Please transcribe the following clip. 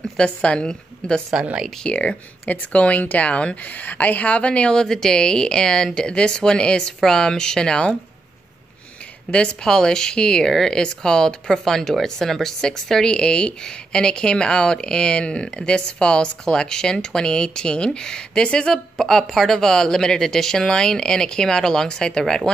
The sunlight here. It's going down. I have a nail of the day, and this one is from Chanel. This polish here is called Profondeur. It's the number 638, and it came out in this fall's collection, 2018. This is a part of a limited edition line, and it came out alongside the red one.